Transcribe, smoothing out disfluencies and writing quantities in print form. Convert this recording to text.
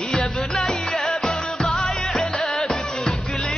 يا بني برضاي عليك اترك لي.